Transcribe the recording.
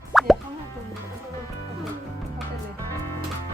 เนี่ยเข้ามาตรงนี้เข้าไปเลย